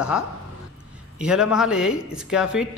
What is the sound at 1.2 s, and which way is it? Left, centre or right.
A man's voice, centre.